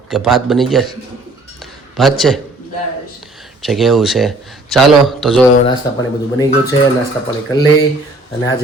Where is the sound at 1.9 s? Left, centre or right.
Centre.